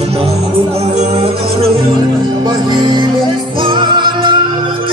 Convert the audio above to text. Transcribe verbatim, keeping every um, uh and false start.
Mahimong.